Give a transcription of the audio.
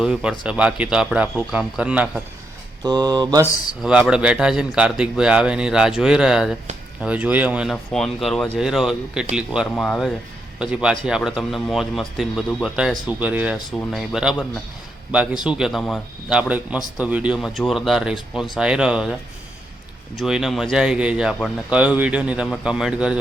જોવી પડશે. બાકી તો આપણે આપણું કામ કરી નાખત. તો બસ હવે આપણે બેઠા છીએ ને કાર્તિકભાઈ આવે એની રાહ જોઈ રહ્યા છે. હવે જોઈએ, હું એને ફોન કરવા જઈ રહ્યો છું, કેટલીક વારમાં આવે છે. પછી પાછી આપણે તમને મોજ મસ્તીને બધું બતાવીએ, શું કરી રહ્યા શું નહીં, બરાબર ને? બાકી શું કે તમારે? આપણે એક મસ્ત વિડીયોમાં જોરદાર રિસ્પોન્સ આવી રહ્યો છે, જોઈને મજા આવી ગઈ છે આપણને. કયો વિડીયો નહીં તમે કમેન્ટ કરજો.